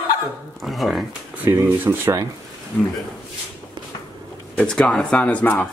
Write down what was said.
Okay, feeding you some strength. It's gone. It's not in his mouth.